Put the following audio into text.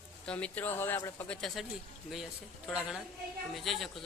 તો મિત્રો, હવે આપણે પગથિયા ચડી ગયા છે થોડા ઘણા, તમે જોઈ શકો છો.